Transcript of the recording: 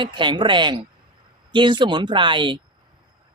แข็งแรง กินสมุนไพร